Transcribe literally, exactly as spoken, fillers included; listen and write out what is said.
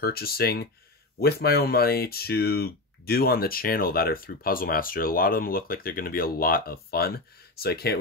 Purchasing with my own money to do on the channel that are through PuzzleMaster. A lot of them look like they're gonna be a lot of fun, so I can't